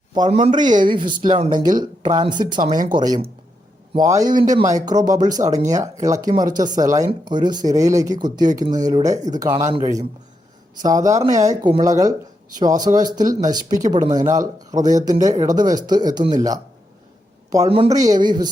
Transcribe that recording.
Pulmonary AV fistula ഉണ്ടെങ്കിൽ transit സമയം കുറയും. വായുവിൻ്റെ മൈക്രോ ബബിൾസ് അടങ്ങിയ ഇളക്കിമറിച്ച സെലൈൻ ഒരു സിരയിലേക്ക് കുത്തിവയ്ക്കുന്നതിലൂടെ ഇത് കാണാൻ കഴിയും. സാധാരണയായി കുമിളകൾ ശ്വാസകോശത്തിൽ നശിപ്പിക്കപ്പെടുന്നതിനാൽ ഹൃദയത്തിൻ്റെ ഇടതുവശത്ത് എത്തുന്നില്ല. Pulmonary AV.